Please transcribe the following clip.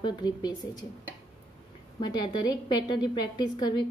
પર ગ્રીપ બેસે છે. માટે આ દરેક પેટર્નની પ્રેક્ટિસ કરવી.